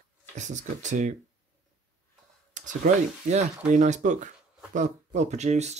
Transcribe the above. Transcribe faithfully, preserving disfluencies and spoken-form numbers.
This has got two. So great, yeah, really nice book. Well, well produced.